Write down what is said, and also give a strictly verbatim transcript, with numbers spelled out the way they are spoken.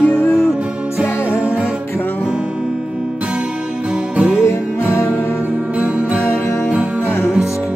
You take on.